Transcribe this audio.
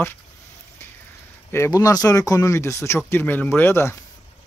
Bunlar sonra konu videosu. Çok girmeyelim buraya da.